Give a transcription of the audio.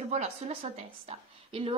Sorvolò sulla sua testa. Il